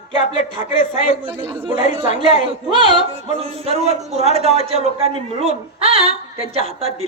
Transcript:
की आपले ठाकरे साहेब पुढारी चांगले आहे, हो. म्हणून सर्व कुऱ्हाड गावाच्या लोकांनी मिळून त्यांच्या हातात दिले.